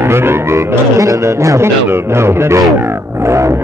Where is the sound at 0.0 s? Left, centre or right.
Right.